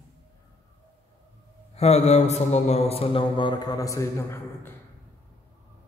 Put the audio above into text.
هذا وصلى الله وسلم وبارك على سيدنا محمد.